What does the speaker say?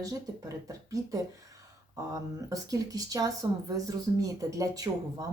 Пережити, перетерпіти, оскільки з часом ви зрозумієте, для чого вам.